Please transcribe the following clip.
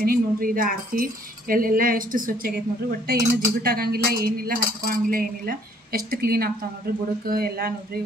ನೋಡ್ರಿ ಇದು ಆರತಿ ಎಲ್ಲ ಎಷ್ಟು ಸ್ವಚ್ಛ ಆಗೈತೆ ನೋಡ್ರಿ. ಒಟ್ಟ ಏನು ಜಿಗುಟಾಗಂಗಿಲ್ಲ, ಏನಿಲ್ಲ, ಹತ್ಕೊಳಂಗಿಲ್ಲ, ಏನಿಲ್ಲ. ಎಷ್ಟು ಕ್ಲೀನ್ ಆಗ್ತಾವ ನೋಡ್ರಿ ಬುಡಕ್ಕೆ ಎಲ್ಲ ನೋಡ್ರಿ.